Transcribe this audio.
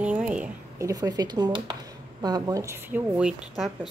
Aí. Ele foi feito no barbante fio 8, tá, pessoal?